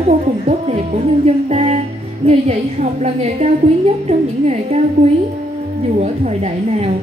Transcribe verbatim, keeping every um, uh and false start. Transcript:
Vô cùng tốt đẹp của nhân dân ta. Nghề dạy học là nghề cao quý nhất trong những nghề cao quý, dù ở thời đại nào.